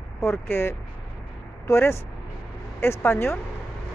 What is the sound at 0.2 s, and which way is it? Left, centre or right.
Speech, left.